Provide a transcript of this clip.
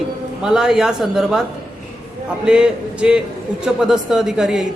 मला या संदर्भात आपले जे उच्चपदस्थ अधिकारी आहेत.